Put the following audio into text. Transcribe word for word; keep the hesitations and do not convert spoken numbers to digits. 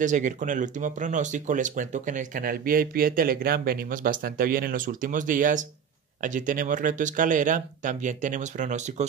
De seguir con el último pronóstico, les cuento que en el canal V I P de Telegram venimos bastante bien en los últimos días. Allí tenemos reto escalera, también tenemos pronósticos.